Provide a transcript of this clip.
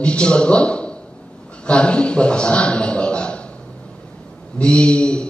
Di Cilegon kami berpasangan dengan Golkar. Di